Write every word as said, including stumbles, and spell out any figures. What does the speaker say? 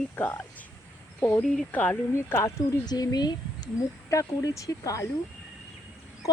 কাজ। পরের কারণে কাতর যে মেয়ে মুখটা করেছে কালো।